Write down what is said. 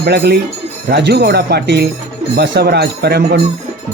Belagali, Raju Gowda Patil, Basavaraj ಪರಮಗೊಂಡ್.